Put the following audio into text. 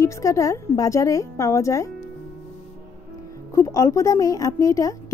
Chips কাটার বাজারে পাওয়া যায়, খুব অল্প দামে আপনি এটা।